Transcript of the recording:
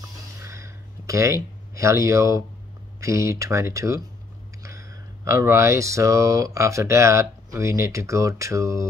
Okay, Helio P22. Alright, so after that we need to go to